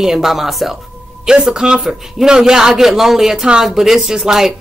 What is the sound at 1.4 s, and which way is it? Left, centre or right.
A man's voice, centre.